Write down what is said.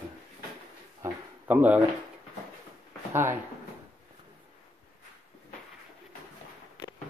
啊，咁樣嘅，hi。